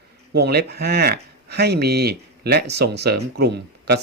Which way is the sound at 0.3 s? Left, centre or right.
Right.